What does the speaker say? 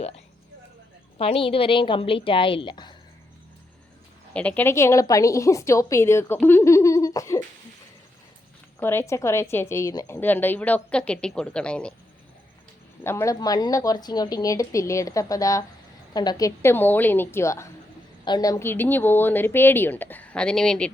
പണി ഇതുവരെയും കംപ്ലീറ്റ് ആയില്ല. ഇടയ്ക്കിടയ്ക്ക് ഞങ്ങൾ പണി സ്റ്റോപ്പ് ചെയ്ത് വെക്കും. കുറേശ്ശെ കുറേശ്ശെയാണ് ചെയ്യുന്നത്. ഇത് കണ്ടോ, ഇവിടെ ഒക്കെ കെട്ടിക്കൊടുക്കണം. ഇനി നമ്മൾ മണ്ണ് കുറച്ചിങ്ങോട്ട് ഇങ്ങ് എടുത്തില്ലേ, എടുത്തപ്പോൾ ദാ കണ്ടോ കെട്ട് മോളിൽ നിൽക്കുക. അതുകൊണ്ട് നമുക്ക് ഇടിഞ്ഞു പോകുമെന്നൊരു പേടിയുണ്ട്. അതിന് വേണ്ടിയിട്ട്.